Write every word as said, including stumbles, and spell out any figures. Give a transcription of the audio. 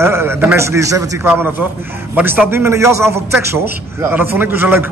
De mensen die in zeventien kwamen dat toch? Maar die staat nu met een jas aan van Texels. Ja. Nou, dat vond ik dus een leuke.